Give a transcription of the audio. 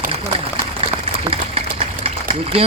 ఉద్యోగ.